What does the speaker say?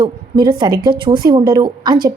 మీరు సరిగ్గా చూసి ఉండరు అని చెప్పి.